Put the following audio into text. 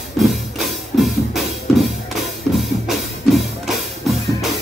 (no speech)